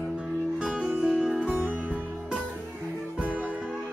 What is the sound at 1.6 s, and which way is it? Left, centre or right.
Music, right.